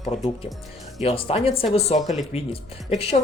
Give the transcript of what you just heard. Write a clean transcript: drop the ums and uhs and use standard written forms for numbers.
Продуктів. І останнє — це висока ліквідність. Якщо